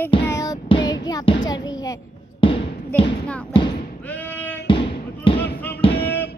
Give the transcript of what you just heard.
देखना है और परेड यहाँ पे चल रही है, देखना।